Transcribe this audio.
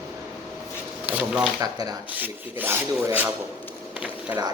แล้วผมลองตัดกระดาษฉีกกระดาษให้ดูเลยครับผม กระดาษ